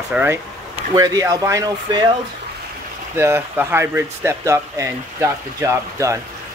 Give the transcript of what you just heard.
All right, where the albino failed, the hybrid stepped up and got the job done.